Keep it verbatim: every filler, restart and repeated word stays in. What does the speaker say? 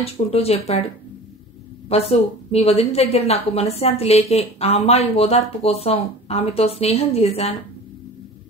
చెప్పాడు. వసు, మీ వదిన దగ్గర నాకు మనశ్శాంతి లేకే ఆ అమ్మాయి ఓదార్పు కోసం ఆమెతో స్నేహం చేశాను.